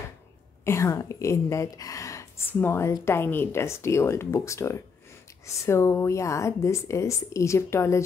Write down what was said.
in that small, tiny, dusty old bookstore. So yeah, this is Egyptology.